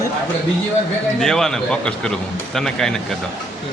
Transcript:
આપણે બીજી વાર ભેગા. દેવાને ફોકસ કરું હું, તને કાંઈ નથી કહેતો.